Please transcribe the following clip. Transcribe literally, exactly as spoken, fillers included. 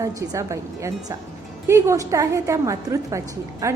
जिजाबाई यांचा. ही गोष्ट आहे त्या मातृत्वाची आणि.